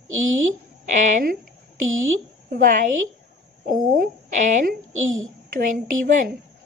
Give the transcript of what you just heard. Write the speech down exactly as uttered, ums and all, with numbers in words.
E N T Y O N E twenty one.